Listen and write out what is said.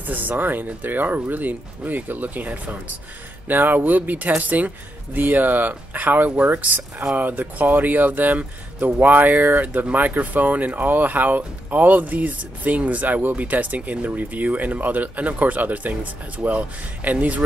Design, they are really, really good looking headphones. Now I will be testing the how it works, the quality of them, the wire, the microphone, and all of these things I will be testing in the review, and of course other things as well. And these